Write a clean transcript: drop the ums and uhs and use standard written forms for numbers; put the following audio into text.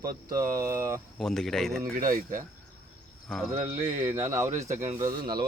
20 ಒಂದು ಗಿಡ ಇದೆ. ಒಂದು ಗಿಡ ಐತೆ. ಅದರಲ್ಲಿ ನಾನು ಅವರೇಜ್ ತಗೊಂಡಿರೋದು.